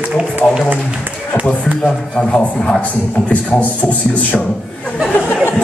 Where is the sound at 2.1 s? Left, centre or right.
Centre.